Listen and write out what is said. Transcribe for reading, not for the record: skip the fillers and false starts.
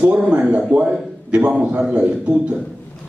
Forma en la cual debamos dar la disputa.